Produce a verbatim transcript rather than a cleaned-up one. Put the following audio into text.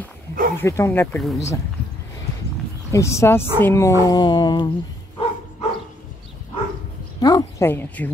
Je vais tondre la pelouse. Et ça, c'est mon... Non, ça y est, je vais